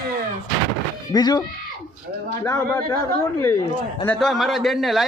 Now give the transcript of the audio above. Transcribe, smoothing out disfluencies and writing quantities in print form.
બીજું? દાળ ભાત, શાક, રોટલી. અને તોય મારા બેનને.